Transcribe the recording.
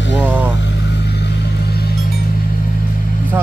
와.